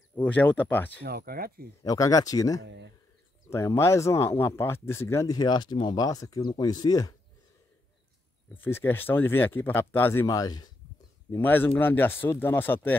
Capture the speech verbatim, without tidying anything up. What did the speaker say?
Ou já é outra parte? Não, o Cangati. É o Cangati, né? É. Então é mais uma, uma parte desse grande riacho de Mombaça que eu não conhecia. Eu fiz questão de vir aqui para captar as imagens de mais um grande açude da nossa terra.